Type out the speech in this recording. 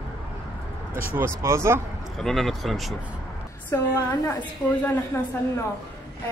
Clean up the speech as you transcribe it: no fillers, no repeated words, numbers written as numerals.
إيش هو سبوزا؟ خلونا ندخل نشوف. So عنا اسبوزا، نحن صرنا.